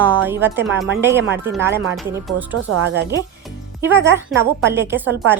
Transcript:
ಇವತ್ತೇ ಮಂಡೇಗೆ ಮಾಡ್ತೀನಿ, ನಾಳೆ ಮಾಡ್ತೀನಿ ಪೋಸ್ಟು. ಸೊ ಹಾಗಾಗಿ ಇವಾಗ ನಾವು ಪಲ್ಯಕ್ಕೆ ಸ್ವಲ್ಪ.